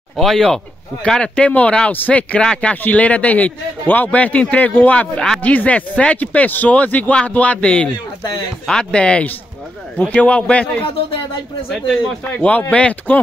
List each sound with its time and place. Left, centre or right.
0.2 s a man's voice: centre
12.4 s speech: left